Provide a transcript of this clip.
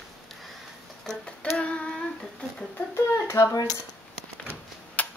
Cupboard.